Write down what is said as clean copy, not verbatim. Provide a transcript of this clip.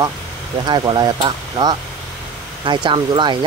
Thì hai quả này là tặng đó, 200 chỗ này nhá.